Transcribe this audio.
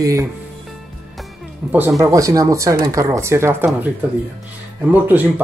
Un po' sembra quasi una mozzarella in carrozza, in realtà è una frittatina. È molto simpatica.